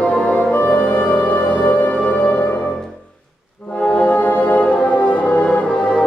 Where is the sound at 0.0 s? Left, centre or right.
Left.